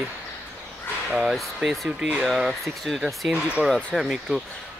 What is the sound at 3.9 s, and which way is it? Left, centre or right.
Speech, centre.